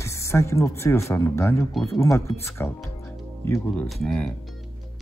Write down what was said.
切っ先の強さの弾力をうまく使うということですね。